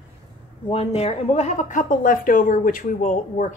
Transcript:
One there, and we'll have a couple left over, which we will work